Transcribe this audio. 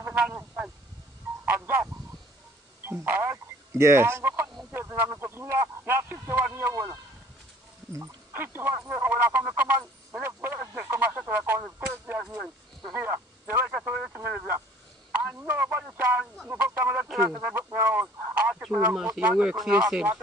Alright? Yes. I go find myself in a mi a 51 year old. 51 year old, and from mi come and mi left Belize, come and settle, I come live 30 years here. Here. The right that's where you see mi live here. And nobody can look up to me that True. True, Master, you work for yourself.